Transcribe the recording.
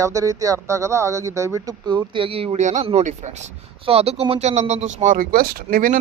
ಯಾವುದೇ ರೀತಿ ಅರ್ಥ ಆಗಲ್ಲ. ಹಾಗಾಗಿ ದಯವಿಟ್ಟು ಪೂರ್ತಿಯಾಗಿ ಈ ವಿಡಿಯೋನ ನೋಡಿ ಫ್ರೆಂಡ್ಸ್. ಸೊ ಅದಕ್ಕೂ ಮುಂಚೆ ನನ್ನೊಂದು ಸ್ಮಾಲ್ ರಿಕ್ವೆಸ್ಟ್, ನೀವಿನ್ನೂ.